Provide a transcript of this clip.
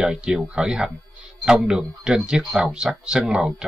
Giờ chiều khởi hành, ông Đường trên chiếc tàu sắt sơn màu trắng.